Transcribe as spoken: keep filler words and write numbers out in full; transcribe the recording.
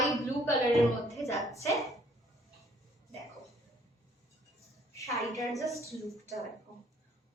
Blue কালারের মধ্যে যাচ্ছে। দেখো শাড়িটার জাস্ট লুকটা দেখো।